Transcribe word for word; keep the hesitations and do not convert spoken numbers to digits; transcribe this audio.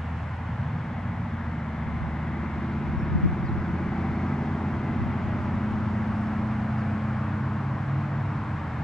(no speech)